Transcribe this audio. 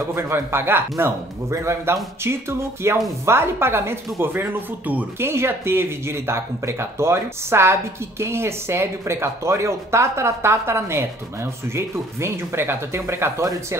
O governo vai me pagar? Não. O governo vai me dar um título que é um vale pagamento do governo no futuro. Quem já teve de lidar com precatório sabe que quem recebe o precatório é o tataratataraneto, né? O sujeito vende um precatório, tem um precatório de, sei